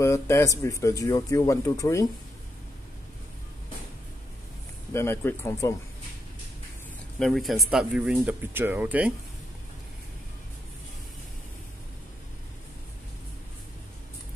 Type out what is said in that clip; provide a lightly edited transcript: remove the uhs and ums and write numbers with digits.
Test with the GeoCue 123. Then I click confirm. Then we can start viewing the picture, okay?